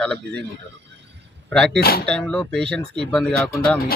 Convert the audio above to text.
చాలా బిజీగా ఉంటారు. ప్రాక్టీసింగ్ టైంలో పేషెంట్స్కి ఇబ్బంది కాకుండా.